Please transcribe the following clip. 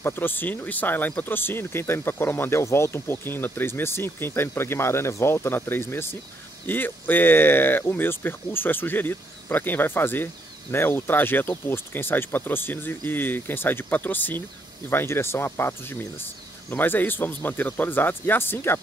Patrocínio e sai lá em Patrocínio. Quem está indo para Coromandel volta um pouquinho na 365, quem está indo para Guimarães volta na 365. E o mesmo percurso é sugerido para quem vai fazer, né, o trajeto oposto, quem sai de Patrocínio e quem sai de Patrocínio e vai em direção a Patos de Minas. No mais é isso, vamos manter atualizados. E assim que a